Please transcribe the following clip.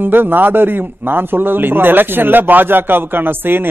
நாடறியும். நான் சொல்றது இந்த எலெக்ஷன்ல பாஜகவுக்கான சேனை.